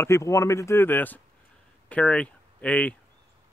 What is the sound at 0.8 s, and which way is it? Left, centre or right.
Speech, left.